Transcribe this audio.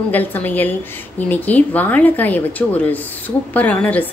உங்கள் சமையல். இன்னைக்கு வாழைக்காயை வச்சு ஒரு சூப்பரான ரெசிபி.